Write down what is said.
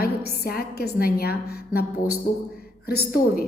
всяке знання на послух Христові.